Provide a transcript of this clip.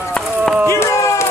Hero!